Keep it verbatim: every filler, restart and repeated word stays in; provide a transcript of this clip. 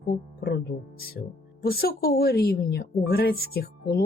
Продукцію. Високого рівня у грецьких колоніях.